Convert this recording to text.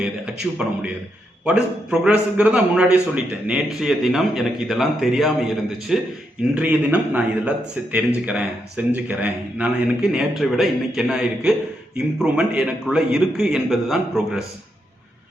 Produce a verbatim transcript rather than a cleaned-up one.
Achieve பண்ண முடியாது. What is ப்ரோக்ரஸ்ங்கிறத நான் முன்னாடியே சொல்லிட்டேன். நேற்றைய தினம் எனக்கு இதெல்லாம் தெரியாமல் இருந்துச்சு, இன்றைய தினம் நான் இதெல்லாம் செ- தெரிஞ்சுக்கிறேன், செஞ்சுக்கிறேன். நான் எனக்கு நேற்றை விட இன்னைக்கு என்ன இருக்கு, இம்ப்ரூவ்மெண்ட் எனக்குள்ள இருக்கு என்பதுதான் ப்ரோக்ரஸ்.